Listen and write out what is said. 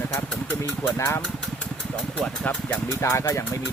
นะครับ ผมจะมีขวดน้ำ สองขวดนะครับ อย่างมีตาก็อย่างไม่มี